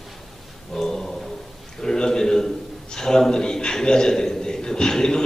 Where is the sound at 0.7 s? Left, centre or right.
Centre.